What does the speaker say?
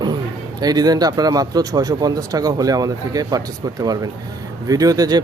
এই ডিজাইনটা আপনারা মাত্র 650 টাকা হলে আমাদের থেকে পারচেস করতে পারবেন। ভিডিওতে যে